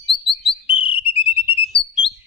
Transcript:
(no speech)